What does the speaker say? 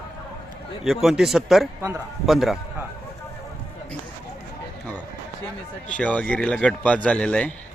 2970 15. 15. हो. शेवागिरीला गटपास झालेला आहे.